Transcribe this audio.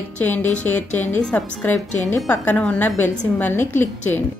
చేయండి, షేర్ చేయండి, సబ్స్క్రైబ్ చేయండి. పక్కన ఉన్న బెల్ సింబల్ని క్లిక్ చేయండి.